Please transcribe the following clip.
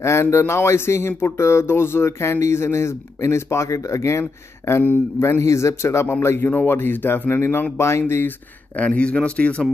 And now I see him put those candies in his pocket again. And when he zips it up, I'm like, you know what? He's definitely not buying these, and he's gonna steal some.